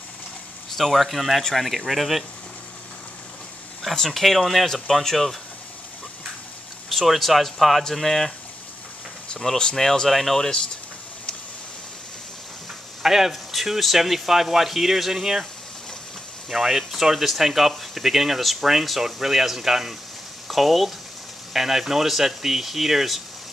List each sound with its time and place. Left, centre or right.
0.7 s speech: centre
3.9 s speech: centre
6.9 s speech: centre
9.3 s speech: left
9.8 s speech: centre
13.0 s speech: centre
16.4 s speech: centre